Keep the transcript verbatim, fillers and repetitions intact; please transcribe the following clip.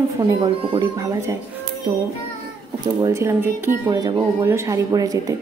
ফোনে গল্প করি, ভাবা যায়। তো ওকে বলছিলাম যে কী পরে যাবো, ও বললো শাড়ি পরে যেতে।